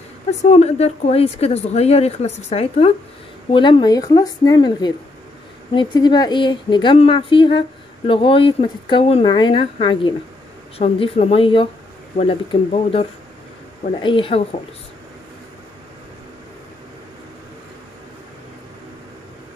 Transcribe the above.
بس هو مقدار كويس كده صغير يخلص في ساعتها، ولما يخلص نعمل غيره. نبتدي بقى إيه نجمع فيها لغاية ما تتكون معانا عجينه. مش هنضيف لا مية ولا بيكنج باودر ولا اي حاجة خالص.